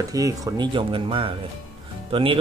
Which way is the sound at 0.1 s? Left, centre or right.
Centre.